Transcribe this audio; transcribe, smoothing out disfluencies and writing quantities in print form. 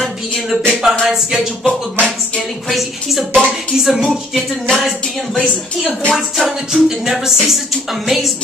Being a bit behind schedule, but with Mike it's getting crazy. He's a bum, he's a mooch, yet denies being lazy. He avoids telling the truth and never ceases to amaze me.